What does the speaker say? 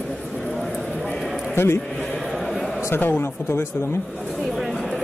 Eli, saca alguna foto de este también. Sí, pero necesito.